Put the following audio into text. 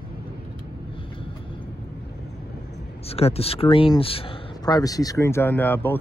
It's got the screens, privacy screens on both